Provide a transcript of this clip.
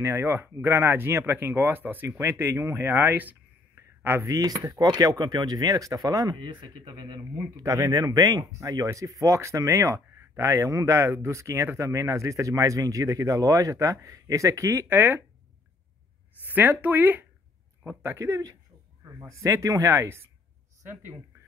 Né, aí, ó, um granadinha pra quem gosta, ó, R$ 51 à vista. Qual que é o campeão de venda que você tá falando? Esse aqui tá vendendo muito bem. Tá vendendo bem? Fox. Aí, ó, esse Fox também, ó. Tá? É um dos que entra também nas listas de mais vendida aqui da loja, tá? Esse aqui é cento e... Quanto tá aqui, David? R$ 101. 101.